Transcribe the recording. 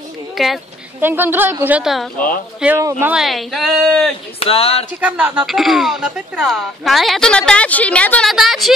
Ten kontroluje kuřata. Jo, malej. Teď! Start! Čekám na toho, na Petra. Ale já to natáčím, já to natáčím.